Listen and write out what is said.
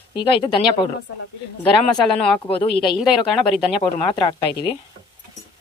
ಈಗ ಇದು ಧನಿಯಾ ಪೌಡ್ರು, ಗರಂ ಮಸಾಲನೂ ಹಾಕ್ಬೋದು. ಈಗ ಇಲ್ಲದೆ ಇರೋ ಕಾರಣ ಬರೀ ಧನಿಯಾ ಪೌಡ್ರ್ ಮಾತ್ರ ಹಾಕ್ತಾ ಇದ್ದೀವಿ.